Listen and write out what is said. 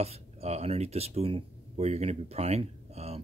Underneath the spoon where you're going to be prying.